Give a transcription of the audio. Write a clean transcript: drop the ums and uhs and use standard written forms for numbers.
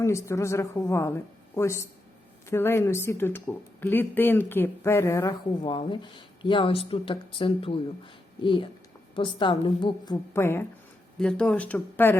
Повністю розрахували. Ось філейну сіточку клітинки перерахували. Я ось тут акцентую і поставлю букву П для того, щоб